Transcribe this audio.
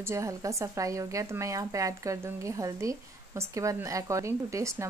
जो हल्का सा फ्राई हो गया तो मैं यहाँ पे ऐड कर दूँगी हल्दी। उसके बाद according to test.